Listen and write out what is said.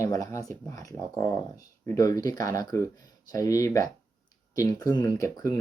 วันละ50 บาท แล้วก็โดยวิธีการนะคือใช้แบบ กินครึ่งหนึ่งเก็บครึ่ง